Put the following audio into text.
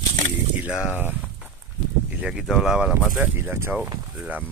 Y le ha quitado la haba a la mata y le ha echado la